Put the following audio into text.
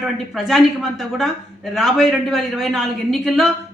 ప్రజానీకమంతా కూడా రాబోయే 2024 ఎన్నికల్లో.